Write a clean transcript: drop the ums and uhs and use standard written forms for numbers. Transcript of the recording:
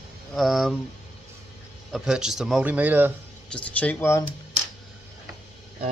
I purchased a multimeter, just a cheap one.